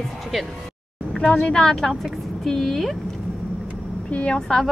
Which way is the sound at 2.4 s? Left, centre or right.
Centre.